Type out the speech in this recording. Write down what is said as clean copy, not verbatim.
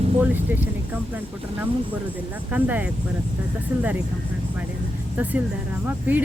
Police ಸ್ಟೇಷನಿಗೆ complaint ಕೊಟ್ಟರೆ ನಮಗೆ ಬರೋದಿಲ್ಲ, ಕಂದಾಯಕ್ಕೆ ಬರುತ್ತೆ. ತಹಸೀಲ್ದಾರಿಗೆ ಕಂಪ್ಲೇಂಟ್ ಮಾಡಿ ತಹಸೀಲ್ದಾರಮ್ಮ.